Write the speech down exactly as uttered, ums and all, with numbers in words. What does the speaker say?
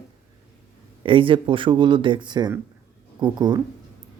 এই যে পশুগুলো দেখছেন, কুকুর।